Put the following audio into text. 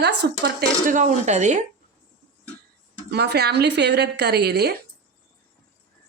Super టేస్ట్గా ఉంటుంది. మా family favourite curry ఇది.